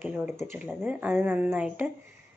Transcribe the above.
Kilo എടുത്തിട്ടുള്ളത്. അത് നന്നായിട്ട്